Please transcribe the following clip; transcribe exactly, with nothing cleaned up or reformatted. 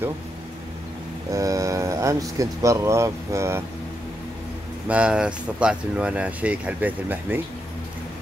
أمس كنت برا فما استطعت انه أنا أشيك على البيت المحمي.